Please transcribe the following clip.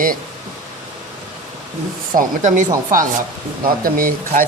สองมันจะมีสองฝั่งครับน็อตจะมีคลาย